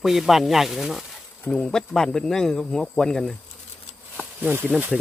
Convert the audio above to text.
ผู้ใหญ่บ้านยากอีกแล้วเนาะ ยุ่งเบิดบ้านเบิดเมือง หัวขวนกันนะ ย้อนกินน้ำผึ้ง